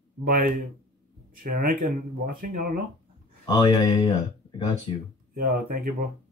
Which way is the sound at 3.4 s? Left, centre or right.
Centre.